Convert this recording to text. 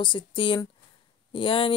60 يعني.